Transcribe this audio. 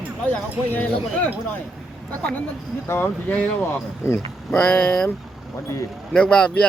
เราอยากเอาคุยไงเราบ่ได้คุยน้อย แต่ก่อนนั้น แต่ว่ามันสิใหญ่แล้วบอก แม่ วันดี นึกว่าเวียด